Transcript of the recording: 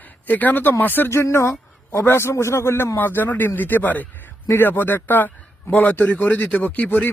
এখানে তো মাছের জন্য অভয়াশ্রম ঘোষণা করলে মাছ যেন ডিম দিতে পারে, নিরাপদ একটা বলয় তৈরি করে দিতে হবে। কি।